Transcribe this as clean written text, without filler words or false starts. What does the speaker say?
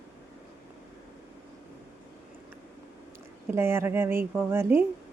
ఇలా ఎర్రగా వేగిపోవాలి.